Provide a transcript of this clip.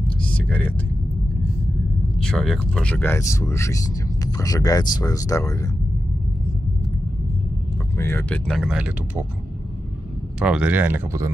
С сигаретой. Человек прожигает свою жизнь, прожигает свое здоровье. Вот мы ее опять нагнали, эту попу. Правда, реально, как будто.